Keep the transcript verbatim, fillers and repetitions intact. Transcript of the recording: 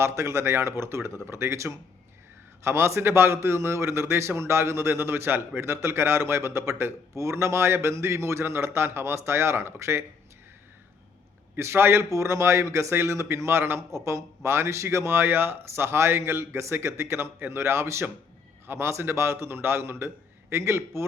വാർത്തകൾ തന്നെയാണ് പുറത്തുവിടുന്നത്. പ്രത്യേകിച്ചും ഹമാസിന്റെ ഭാഗത്ത് നിന്ന് ഒരു നിർദ്ദേശമുണ്ടാകുന്നത് എന്തെന്ന് വെച്ചാൽ, വെടിനിർത്തൽ കരാറുമായി ബന്ധപ്പെട്ട് പൂർണ്ണമായ ബന്ദി വിമോചനം നടത്താൻ ഹമാസ് തയ്യാറാണ്. പക്ഷേ ഇസ്രായേൽ പൂർണ്ണമായും ഗസയിൽ നിന്ന് പിന്മാറണം, ഒപ്പം മാനുഷികമായ സഹായങ്ങൾ ഗസയ്ക്ക് എത്തിക്കണം എന്നൊരാവശ്യം ഹമാസിന്റെ ഭാഗത്തു നിന്നുണ്ടാകുന്നുണ്ട്. എങ്കിൽ.